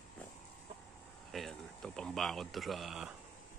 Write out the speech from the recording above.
Ayan, ito pambakod to sa